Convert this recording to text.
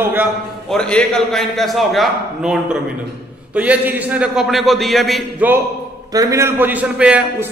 हो गया और एक अल्काइन कैसा हो गया, नॉन टर्मिनल। तो ये चीज इसने देखो अपने को दी है भी, जो टर्मिनल पोजीशन पे है उस।